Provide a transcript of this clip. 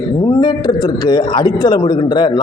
முன்னேற்றத்திற்கு அடித்தளமிடுகின்ற.